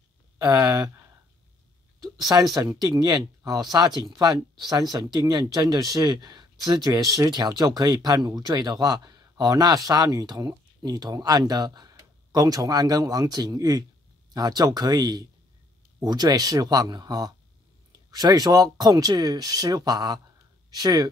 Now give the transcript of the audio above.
三审定谳啊，杀警犯三审定谳真的是知觉失调就可以判无罪的话，哦，那杀女童案的龚崇安跟王景玉啊就可以无罪释放了哈。所以说，控制司法是。